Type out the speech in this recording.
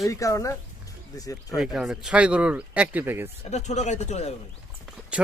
এই কারণে দিছি। এই কারণে 6 গরুর একটি প্যাকেজ। এটা ছোট গাড়িতে চলে যাবে ভাই।